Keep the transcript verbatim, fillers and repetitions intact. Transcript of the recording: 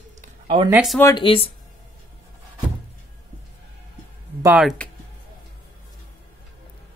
Our next word is bark.